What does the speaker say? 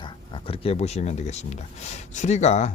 그렇게 보시면 되겠습니다. 수리가.